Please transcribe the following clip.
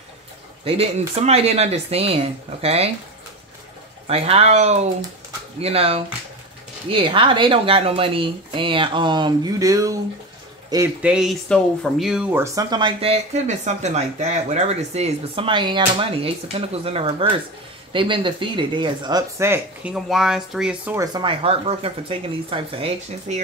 They didn't, somebody didn't understand, okay? Like how, you know, yeah, how they don't got no money and you do if they stole from you or something like that. Could have been something like that, whatever this is. But somebody ain't got no money. Ace of Pentacles in the reverse. They've been defeated. They is upset. King of Wands, Three of Swords. Somebody heartbroken for taking these types of actions here.